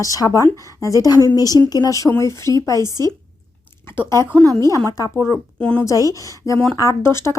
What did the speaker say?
সাবান, যেটা আমি মেশিন কেনার সময় ফ্রি পাইছি। তো এখন আমি আমার কাপড় অনুযায়ী যেমন 8-10টা।